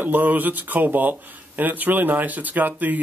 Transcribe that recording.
At Lowe's, it's Kobalt, and it's really nice. It's got the